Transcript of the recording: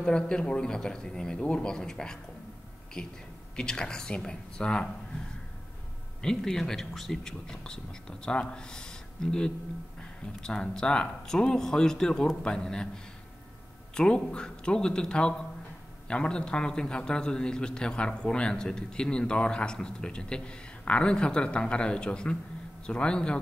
Квадрат дээр 3-ын квадратыг нэмээд өөр боломж байхгүй гэж гаргасан юм байна. За, энд яг рекурсив бодлого гэсэн юм бол тоо. За, ингээд явцаан. За, 102 дээр 3 байна гинэ. 100 100 гэдэг тоог ямар нэг тоонуудын квадратуудын нийлбэр тавихаар 3 янз байдаг. Тэрний доор хаалтан дотор байж байна тий. 10-ын квадрат дангаараа байж болно. 6-ын.